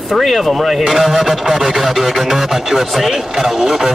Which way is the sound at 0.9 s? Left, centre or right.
Centre.